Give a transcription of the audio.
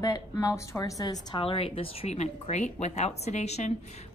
But most horses tolerate this treatment great without sedation.